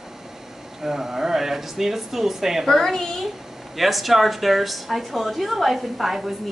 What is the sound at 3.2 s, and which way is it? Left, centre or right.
Speech, centre.